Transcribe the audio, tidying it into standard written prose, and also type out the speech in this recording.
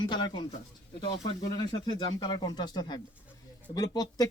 Colour contrast, এটা off white গোল্ডেনের সাথে জাম কালার কন্ট্রাস্টটা থাকবে। এগুলো প্রত্যেক।